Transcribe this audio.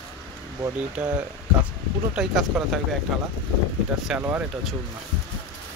বডিটা কাজ, পুরোটাই কাজ করা থাকবে এক ঢালা। এটা সালোয়ার, এটা হচ্ছে ওড়না।